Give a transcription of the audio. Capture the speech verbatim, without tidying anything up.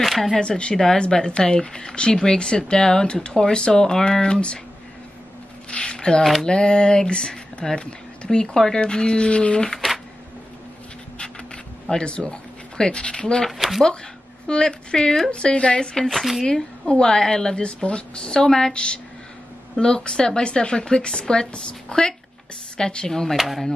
Ten heads that she does, but it's like she breaks it down to torso, arms, uh, legs, uh, three-quarter view. I'll just do a quick look book flip through so you guys can see why I love this book so much. Look step by step for quick sketch, quick sketching. Oh my god, I know.